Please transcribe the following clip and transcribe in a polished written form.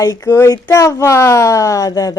কই তাবা দাদা।